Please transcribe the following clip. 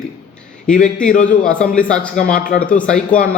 ఈ వ్యక్తి ఈరోజు అసెంబ్లీ సాక్షిగా మాట్లాడుతూ సైకో అన్న.